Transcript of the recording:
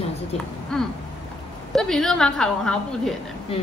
喜欢吃甜的。嗯，这比那个马卡龙还要不甜呢。